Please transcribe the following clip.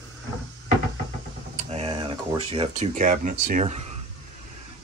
And of course you have two cabinets here.